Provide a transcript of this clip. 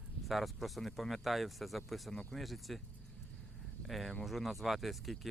Зараз просто не пам'ятаю, все записано в книжиці. Можу назвати, скільки.